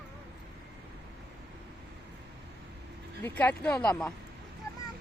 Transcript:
Dikkatli ol ama.